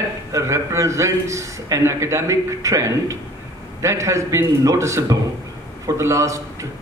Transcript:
Represents an academic trend that has been noticeable for the last